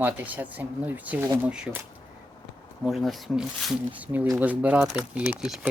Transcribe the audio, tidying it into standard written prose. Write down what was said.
Займатися цим. Ну і в цілому, що можна сміливо збирати і якісь.